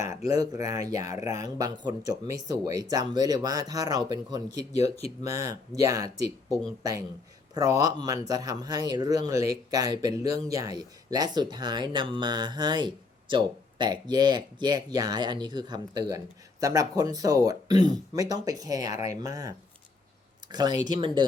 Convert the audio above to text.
าสเลิกราหย่าร้างบางคนจบไม่สวยจำไว้เลยว่าถ้าเราเป็นคนคิดเยอะคิดมาก อย่าจิตปรุงแต่ง เพราะมันจะทำให้เรื่องเล็กกลายเป็นเรื่องใหญ่ และสุดท้ายนำมาให้จบแตกแยกแยกย้ายอันนี้คือคำเตือนสำหรับคนโสด ไม่ต้องไปแคร์อะไรมาก ใครที่มันเดิน